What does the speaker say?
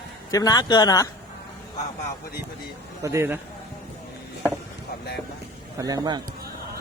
เจ็บน้าเกินเหรอ เปล่าเปล่าพอดีพอดี พอดีนะ ผ่อนแรงบ้าง ผ่อนแรงบ้าง